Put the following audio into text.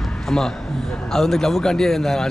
ஆமாம், அது வந்து க்ளவுக்காண்டி அந்த.